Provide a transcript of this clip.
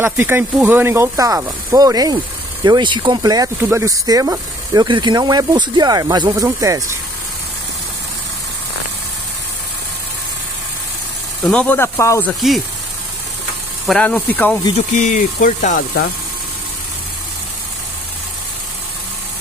Ela fica empurrando igual tava. Porém, eu enchi completo tudo ali o sistema. Eu acredito que não é bolsa de ar, mas vamos fazer um teste. Eu não vou dar pausa aqui para não ficar um vídeo que cortado, tá?